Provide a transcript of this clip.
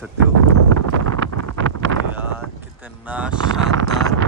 सकते हो यार कितना शानदार।